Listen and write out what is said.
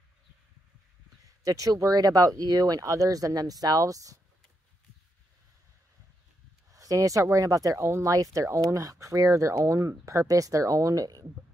They're too worried about you and others than themselves. They need to start worrying about their own life, their own career, their own purpose, their own